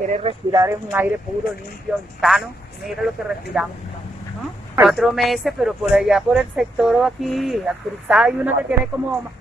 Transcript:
Quiere respirar es un aire puro, limpio y sano. Mira lo que respiramos, ¿no? 4 meses, pero por allá, por el sector aquí, al cruzar hay una que tiene como